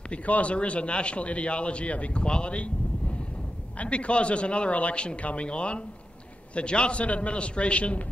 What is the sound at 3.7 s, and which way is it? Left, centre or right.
Speech, left.